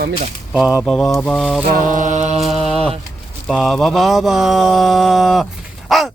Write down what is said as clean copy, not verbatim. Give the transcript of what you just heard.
갑니다. 빠바바바바 빠바바바. 아!